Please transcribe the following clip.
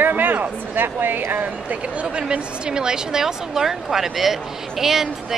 Them out so that way they get a little bit of mental stimulation. They also learn quite a bit, and